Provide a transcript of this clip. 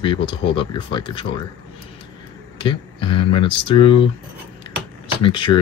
Be able to hold up your flight controller. Okay, and when it's through, just make sure